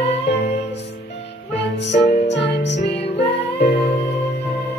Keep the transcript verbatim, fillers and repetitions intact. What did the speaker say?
When sometimes we wait.